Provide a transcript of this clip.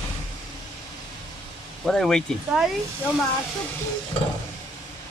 What are you waiting? Sorry, jou ma soek.